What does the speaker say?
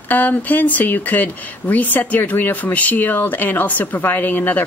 pin, so you could reset the Arduino from a shield, and also providing another